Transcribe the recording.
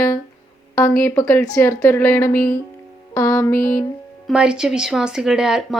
അങ്ങേപ്പക്കൽ ചേർത്തരുളയണമേ. ആമീൻ. മരിച്ച വിശ്വാസികളുടെ ആത്മാ.